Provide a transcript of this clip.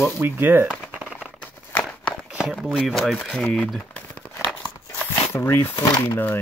What we get. I can't believe I paid $3.49.